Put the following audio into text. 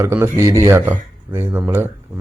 അവർക്കൊന്ന് feed ചെയ്യാം കേട്ടോ. നമ്മൾ.